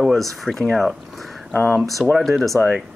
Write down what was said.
Was freaking out. So what I did is I